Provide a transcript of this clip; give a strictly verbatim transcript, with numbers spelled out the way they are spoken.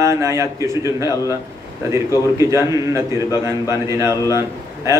নাই, আত্মীয় স্বজন নাই আল্লাহ, তাদের কবরকে জান্নাতের বাগান বানিয়ে দিন আল্লাহ।